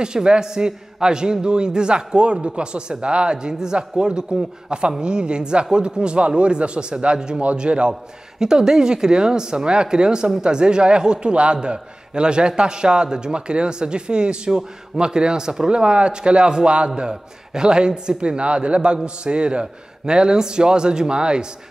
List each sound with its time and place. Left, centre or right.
0.0 s a man's voice: right
8.4 s a man's voice: right
15.7 s a man's voice: right